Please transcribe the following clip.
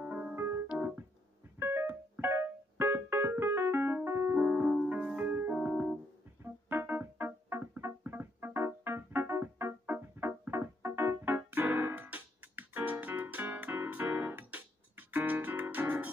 (no speech)